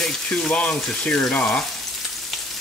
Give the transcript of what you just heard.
Take too long to sear it off.